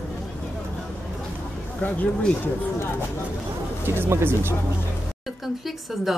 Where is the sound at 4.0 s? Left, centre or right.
Right.